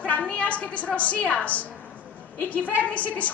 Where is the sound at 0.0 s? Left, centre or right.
Left.